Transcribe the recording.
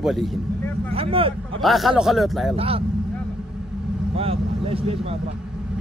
ولي هنا. محمد. خلوه يطلع يلا. ما يطلع، ليش ما يطلع؟